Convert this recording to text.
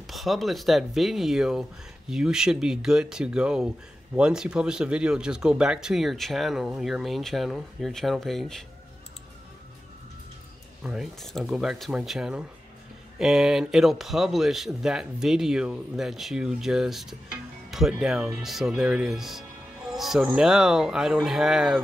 Publish that video, you should be good to go. Once you publish the video, just go back to your channel, your main channel, your channel page. All right, I'll go back to my channel and it'll publish that video that you just put down. So there it is. So now I don't have